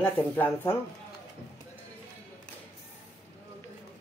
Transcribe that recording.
La templanza.